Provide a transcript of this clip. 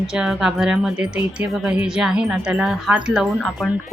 गाभाऱ्यामध्ये. तर इथे बघा, हे जे आहे ना, त्याला हात लावून आपण.